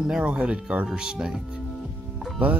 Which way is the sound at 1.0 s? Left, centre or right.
Centre.